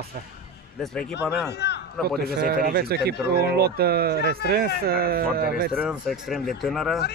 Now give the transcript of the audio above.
Despre echipa mea, nu pot decât să-i felicit. Aveți o echipă, un lot restrâns. Foarte restrâns, extrem de tânără.